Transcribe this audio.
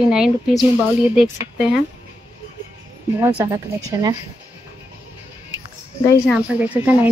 9 rupees में bowl ये देख सकते हैं, बहुत ज़्यादा कलेक्शन है गाइस। यहाँ पर देख सकते हैं।